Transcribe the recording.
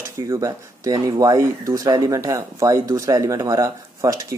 की क्यूब है, तो यानी y दूसरा एलिमेंट है, y दूसरा एलिमेंट हमारा फर्स्ट की।